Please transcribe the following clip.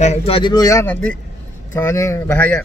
Itu aja dulu ya, nanti soalnya bahaya.